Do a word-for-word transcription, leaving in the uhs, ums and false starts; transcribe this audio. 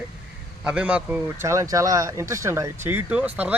అవి మాకు చాలా చాలా ఇంట్రెస్ట్ అండి. అవి చేయటం సరదా.